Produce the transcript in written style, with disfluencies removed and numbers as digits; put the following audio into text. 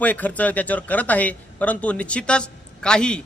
रुपये खर्च त्याच्यावर करत आहे, परंतु निश्चितच काही.